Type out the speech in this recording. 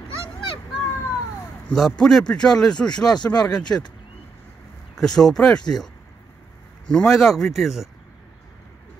Dar nu mai pot! Dar pune picioarele sus și lasă să meargă încet. Că se oprește el. Nu mai da cu viteză.